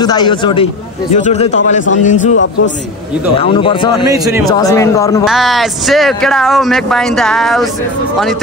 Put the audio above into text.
दाइ, योचोटि चाहिँ तपाईँले सम्झिन्छु, अफकोर्स आउनुपर्छ, जजमेन्ट गर्नु। केटा हो, make by in the house. अनि।